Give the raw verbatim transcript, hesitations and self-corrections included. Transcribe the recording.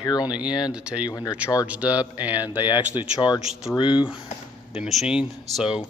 Here on the end to tell you when they're charged up, and they actually charge through the machine. So.